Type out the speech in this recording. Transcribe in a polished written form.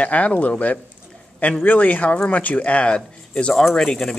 Add a little bit, and really however much you add is already going to